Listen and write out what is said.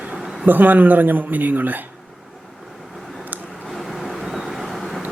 ബഹുമാനം നിറഞ്ഞ മുഅ്മിനീങ്ങളെ,